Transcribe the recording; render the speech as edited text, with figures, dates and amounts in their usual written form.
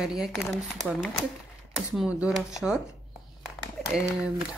شارياه كده من السوبر ماركت، اسمه ذرة فشار.